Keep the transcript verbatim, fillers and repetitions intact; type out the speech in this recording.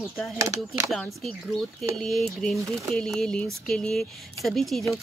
होता है जो कि प्लांट्स की ग्रोथ के लिए, ग्रीनरी के लिए, लीव्स के लिए, सभी चीज़ों।